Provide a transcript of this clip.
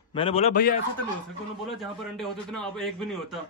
मैंने बोला भैया ऐसा तो नहीं हो सकता। उन्होंने बोला जहाँ पर अंडे होते थे ना अब एक भी नहीं होता।